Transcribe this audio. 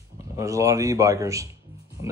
There's a lot of e-bikers.